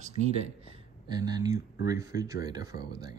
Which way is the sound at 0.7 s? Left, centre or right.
Centre.